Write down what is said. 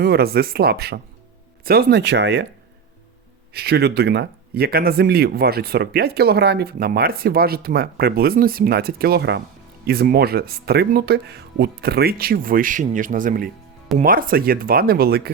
Рази слабша. Це означає, що людина, яка на Землі важить 45 кг, на Марсі важитиме приблизно 17 кг і зможе стрибнути утричі вище, ніж на Землі. У Марса є два невеликих